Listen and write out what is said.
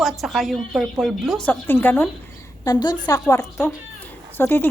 At saka yung purple blue, something ganun. Nandun sa kwarto. So, titignan.